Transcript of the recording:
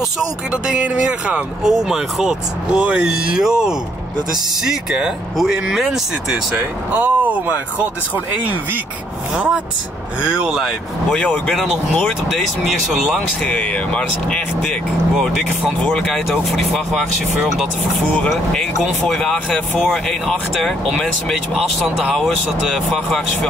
Zo kan dat ding heen en weer gaan. Oh mijn god. Oh yo. Dat is ziek, hè? Hoe immens dit is, hè? Oh mijn god, dit is gewoon één wiek. Wat? Heel lijp. Oh yo, ik ben er nog nooit op deze manier zo langs gereden. Maar dat is echt dik. Wow, dikke verantwoordelijkheid ook voor die vrachtwagenchauffeur om dat te vervoeren. Eén konvooiwagen voor, één achter. Om mensen een beetje op afstand te houden, zodat de vrachtwagenchauffeur